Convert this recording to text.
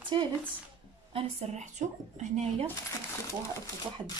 الثالث أنا سرحته هنايا، سرحته فوق واحد.